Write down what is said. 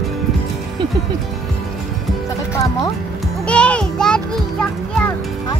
Sakit pa mo? Hindi, Daddy, yak. Ah,